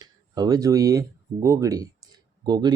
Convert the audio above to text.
હવે જોઈએ ગોગડી. ગોગડી.